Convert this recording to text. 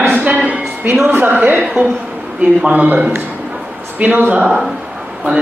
Einstein স্পিনোজাকে খুব মান্যতা দিয়েছে। স্পিনোজা মানে